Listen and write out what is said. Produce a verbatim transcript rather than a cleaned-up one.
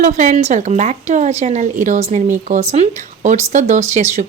Hello friends, welcome back to our channel. ఈరోజు నేను మీకోసం ఓట్స్తో దోశ చేసి.